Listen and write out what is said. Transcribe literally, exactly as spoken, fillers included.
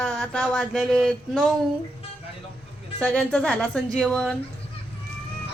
आता वाजलेले नऊ. सगळ्यांचं झालं असं जेवण.